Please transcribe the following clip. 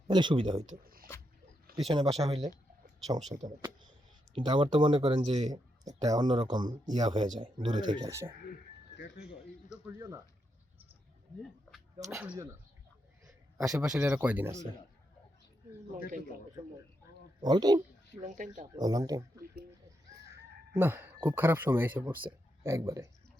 তাহলে সুবিধা হইতো, পিছনে বাসা হইলে সমস্যা হইতো না। কিন্তু আমার তো মনে করেন যে একটা অন্যরকম ইয়া হয়ে যায় দূরে থেকে আসা। আশেপাশের এরা কয়দিন আছে? All time, long time. না, খুব খারাপ সময় এসে পড়ছে একবারে।